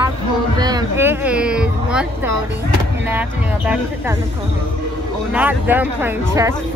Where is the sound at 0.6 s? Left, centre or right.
Centre.